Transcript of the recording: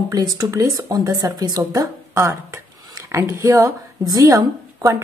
Place to place on the surface of the earth. And here GM,